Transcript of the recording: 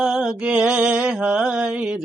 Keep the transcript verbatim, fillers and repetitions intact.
লাগে হায়।